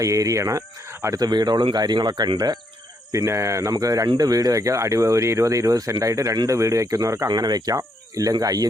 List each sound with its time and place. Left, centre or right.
0.0 s speech: right
1.2 s speech: right
3.1 s speech: right
7.3 s speech: right